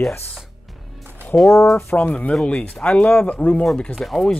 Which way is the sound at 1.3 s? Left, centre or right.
Left.